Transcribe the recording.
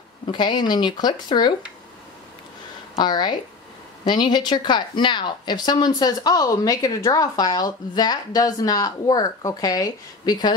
Okay, and then you click through. All right. Then you hit your cut. Now, if someone says, oh, make it a draw file, that does not work, okay? Because